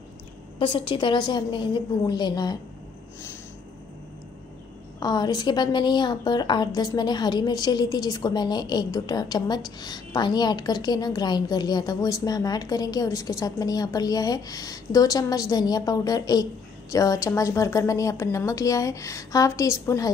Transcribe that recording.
बस अच्छी तरह से हमने इन्हें भून लेना है। और इसके बाद मैंने यहाँ पर 8-10 मैंने हरी मिर्चें ली थी, जिसको मैंने 1-2 चम्मच पानी ऐड करके ना ग्राइंड कर लिया था, वो इसमें हम ऐड करेंगे। और उसके साथ मैंने यहाँ पर लिया है 2 चम्मच धनिया पाउडर, 1 चम्मच भरकर मैंने यहाँ पर नमक लिया है, हाफ टी स्पून।